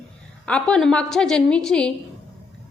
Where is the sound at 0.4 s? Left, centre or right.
Centre.